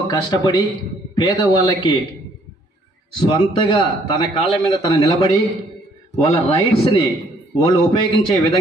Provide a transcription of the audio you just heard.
కష్టపడి పేదవాళ్ళకి స్వంతగా తన కాళ్ళ మీద తన నిలబడి వాళ్ళ రైట్స్ని వాళ్ళు ఉపయోగించే విధంగా.